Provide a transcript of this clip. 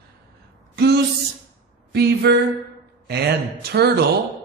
Goose, beaver, and turtle.